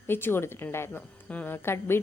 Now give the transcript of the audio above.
വെച്ച് കൊടുത്തിട്ടുണ്ടായിരുന്നു. Cut Bede.